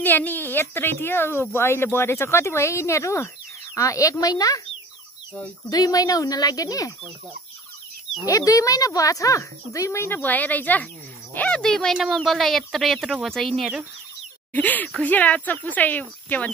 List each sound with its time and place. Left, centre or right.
0.0 s speech: left
5.7 s speech: left
8.3 s speech: left; by 13.7 s centre
14.5 s speech: left